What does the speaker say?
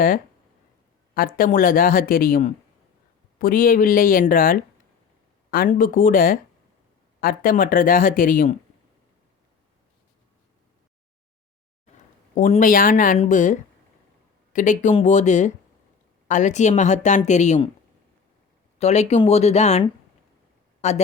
அர்த்தமுள்ளதாக தெரியும். புரியவில்லை என்றால் அன்பு கூட அர்த்தமற்றதாக தெரியும். உண்மையான அன்பு கிடைக்கும்போது அலட்சியமாகத்தான் தெரியும். தொலைக்கும்போது தான்.